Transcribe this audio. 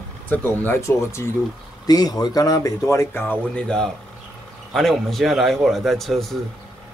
这个我们来做个记录，等于予伊敢若袂拄仔咧加温，你知影？按呢，我们现在来后来再测试。